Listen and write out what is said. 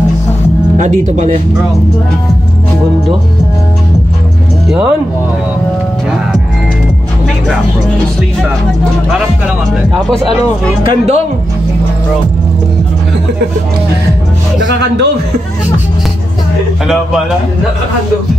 Ah, dito pala. Bro. Gundo. Yan. Wow. Yeah. Lean back, bro. Just lean back. Harap ka lang konti. Tapos ano, kandong. Bro. Harap ka lang konti. Nakakandong. Ano pala? Nakakandong.